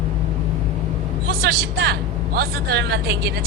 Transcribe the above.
호솔 식당 버스들만 댕기는.